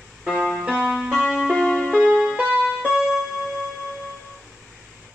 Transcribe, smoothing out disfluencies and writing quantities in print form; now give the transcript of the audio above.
(no speech)